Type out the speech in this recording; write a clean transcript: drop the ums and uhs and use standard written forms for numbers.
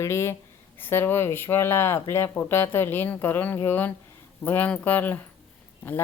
वेळी सर्व विश्वाला आपल्या पोटात लीन करून घेऊन भयंकर.